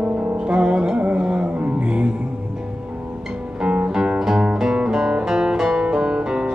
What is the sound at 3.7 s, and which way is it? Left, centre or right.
Music, right.